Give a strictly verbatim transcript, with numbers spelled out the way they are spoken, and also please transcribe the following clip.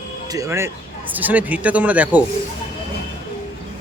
মানে স্টেশনের ভিড়টা তোমরা দেখো।